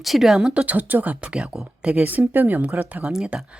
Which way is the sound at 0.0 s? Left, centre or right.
Centre.